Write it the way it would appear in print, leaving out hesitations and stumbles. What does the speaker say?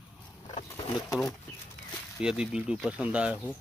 मित्रों, यदि वीडियो पसंद आया हो।